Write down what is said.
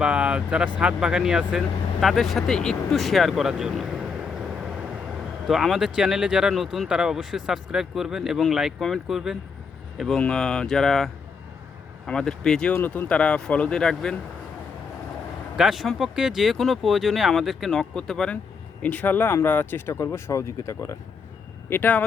বা যারা ছাদ বাগানি আছেন তাদের সাথে একটু শেয়ার করার জন্য। তো আমাদের চ্যানেলে যারা নতুন তারা অবশ্যই সাবস্ক্রাইব করবেন এবং লাইক কমেন্ট করবেন, এবং যারা আমাদের পেজেও নতুন তারা ফলো দিয়ে রাখবেন। গাছ সম্পর্কে যে কোনো প্রয়োজনে আমাদেরকে নক করতে পারেন, ইনশাল্লাহ আমরা চেষ্টা করব সহযোগিতা করার। এটা।